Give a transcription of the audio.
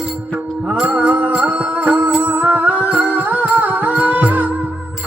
आ.